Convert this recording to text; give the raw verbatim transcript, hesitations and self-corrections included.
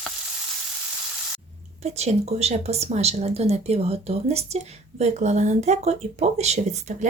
Печінку вже посмажила до напівготовності, виклала на деко і поки що відставляю.